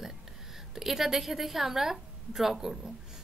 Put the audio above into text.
তো এটা দেখে দেখে আমরা ড্র করব।